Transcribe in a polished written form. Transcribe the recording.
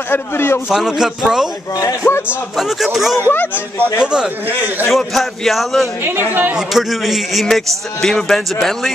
Edit videos. Final Cut Pro? What? Final Cut Pro? What? Hold on. You want Pat Viala? He mixed Beamer Benz a Bentley?